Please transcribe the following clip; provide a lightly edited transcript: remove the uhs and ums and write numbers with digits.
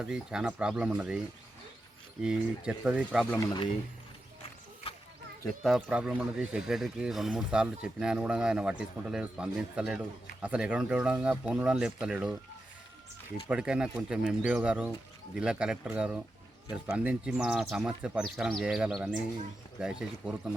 అది చాలా ప్రాబ్లం ఉన్నది. ఈ చెత్తది ప్రాబ్లం ఉన్నది. చెత్త ప్రాబ్లం ఉన్నది. సెక్రటరీకి 2-3 సార్లు చెప్పినా ఆయన కూడా ఆయన పట్టించుకుంటలేడు, స్పందించలేడు. అసలు ఎక్కడ ఉంటే కూడా ఫోన్ కూడా లేపుతలేడు. ఇప్పటికైనా కొంచెం ఎండిఓ గారు, జిల్లా కలెక్టర్ గారు మీరు స్పందించి మా సమస్య పరిష్కారం చేయగలరని దయచేసి కోరుతున్నాను.